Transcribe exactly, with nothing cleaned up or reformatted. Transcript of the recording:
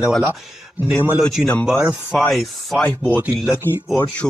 वाला। Numerology number five, five बहुत ही lucky और शुभ।